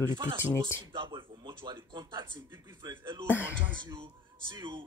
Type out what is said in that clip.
Repeating it. Keep that boy for mortuary. Contact him big big friends. Hello, Don Jazzy o. See you.